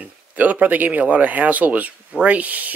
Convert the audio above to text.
The other part that gave me a lot of hassle was right